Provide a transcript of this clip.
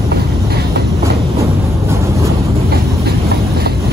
(no speech)